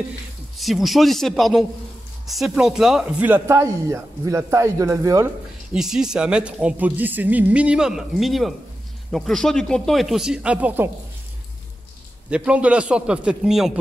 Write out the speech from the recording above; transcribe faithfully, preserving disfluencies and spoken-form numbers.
Si vous choisissez, pardon, ces plantes-là, vu la taille, vu la taille de l'alvéole, ici, c'est à mettre en pot dix et demi minimum, minimum. Donc le choix du contenant est aussi important. Des plantes de la sorte peuvent être mises en pot.